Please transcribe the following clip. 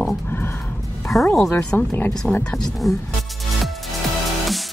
Pearls or something. I just want to touch them.